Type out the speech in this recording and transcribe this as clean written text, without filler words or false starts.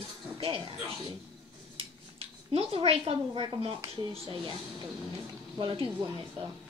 I'll get it actually. Not the ray gun or ray gun Mark II, so yeah, I don't want it. Well, I do want it, but.